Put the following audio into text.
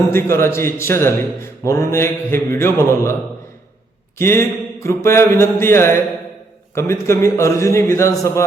विनंती करायची इच्छा झाली म्हणून एक हे व्हिडिओ बनवला की कृपया विनंती आहे, कमीत कमी अर्जुनी विधानसभा.